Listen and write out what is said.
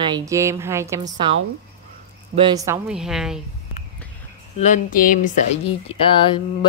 Này cho em 260 B62. Lên cho em sợi dây.